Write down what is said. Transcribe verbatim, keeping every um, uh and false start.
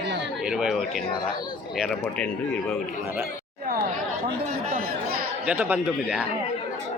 ఇరవై ఒకటిన్నర. ఎర్ర పొట్టెండు ఇరవై ఒకటిన్నర. జత పంతొమ్మిదా?